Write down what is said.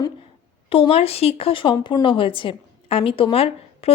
তোমার শিক্ষা সম্পূর্ণ হয়েছে, আমি তোমার।